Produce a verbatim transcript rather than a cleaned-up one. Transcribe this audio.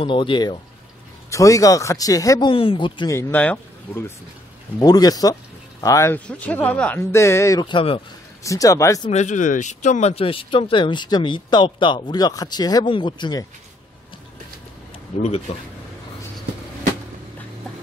어디예요? 저희가 같이 해본 곳 중에 있나요? 모르겠습니다. 모르겠어? 아유, 술 취해서 하면 안 돼. 이렇게 하면 진짜 말씀을 해주세요. 십 점 만점에 십 점짜리 음식점이 있다 없다. 우리가 같이 해본 곳 중에. 모르겠다.